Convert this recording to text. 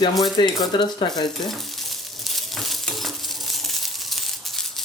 त्यामुळे ते एकत्रच टाकायचे.